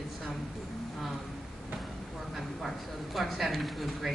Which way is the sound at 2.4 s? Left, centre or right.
Centre.